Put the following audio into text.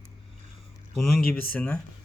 Bunun gibisini.